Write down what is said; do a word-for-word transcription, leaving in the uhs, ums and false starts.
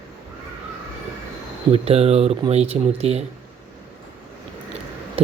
विठ्ठल रुक्माईची मूर्ती आहे.